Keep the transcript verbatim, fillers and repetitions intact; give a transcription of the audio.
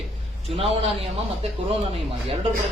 ಚುನಾವಣಾ ನಿಯಮ ಮತ್ತೆ ಕೊರೋನಾ ನಿಯಮ ಎರಡರ.